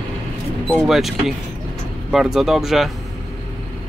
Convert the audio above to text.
Połóweczki bardzo dobrze.